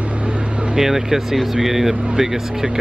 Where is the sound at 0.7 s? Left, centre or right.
Centre.